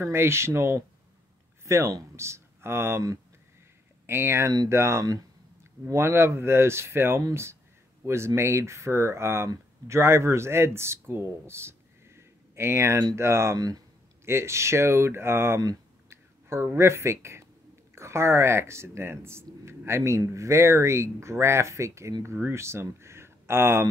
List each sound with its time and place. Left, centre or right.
0.0 s speech: right
1.6 s a sound: right
2.1 s speech: right
4.0 s speech: right
13.6 s speech: right
14.2 s speech: right